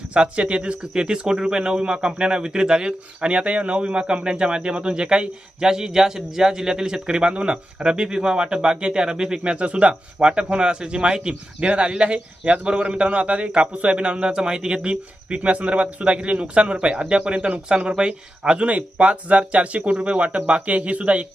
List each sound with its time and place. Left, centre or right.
0.1 s speech: right